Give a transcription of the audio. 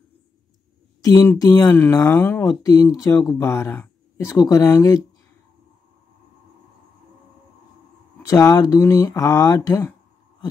3 3 9 और 3 चौक 12। इसको कराएंगे 4 दूनी 8।